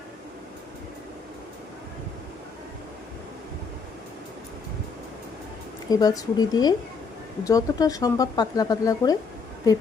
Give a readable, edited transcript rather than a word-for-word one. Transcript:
এবার ছুরি দিয়ে যতটা সম্ভব পাতলা পাতলা করে।